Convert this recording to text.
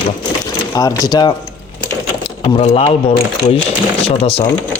আর যেটা আমরা লাল বরফ কই, সাদা চাল।